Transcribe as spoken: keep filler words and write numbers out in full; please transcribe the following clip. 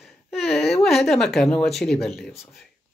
إيه، وهذا ما كان، وهادشي اللي بان لي وصافي.